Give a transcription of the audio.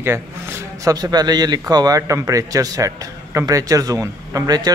है, सबसे पहले ये लिखा हुआ है temperature set, temperature zone. Temperature।